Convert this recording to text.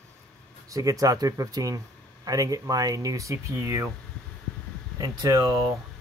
So it gets out 3:15. I didn't get my new CPU until